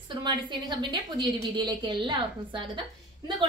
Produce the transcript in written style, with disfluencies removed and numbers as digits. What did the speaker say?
സുറുമ design ഹബിന്റെ പുതിയൊരു വീഡിയോയിലേക്ക് എല്ലാവർക്കും സ്വാഗതം. ഇന്ന്.